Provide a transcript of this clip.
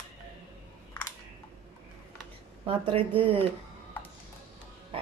ಮಾತ್ರ ಇದು.